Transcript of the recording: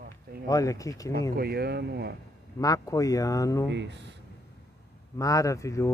Olha aqui que lindo. Macoiano, ó. Macoiano. Isso. Maravilhoso.